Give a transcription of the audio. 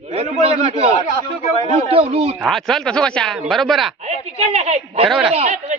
Loose ठेव, loose. हा, चल, तसं कशा बरोबर हा. बरोबर हा.